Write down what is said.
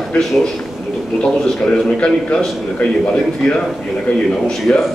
Accesos dotados de escaleras mecánicas en la calle Valencia y en la calle Nagusia.